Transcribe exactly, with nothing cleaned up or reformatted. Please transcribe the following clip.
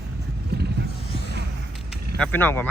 ครับพี่น้องประมาณ